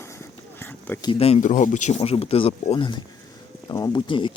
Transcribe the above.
Такий день Дрогобичі може бути заповнений. Та, мабуть, ні.